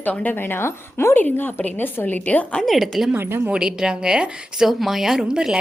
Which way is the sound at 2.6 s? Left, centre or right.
Centre.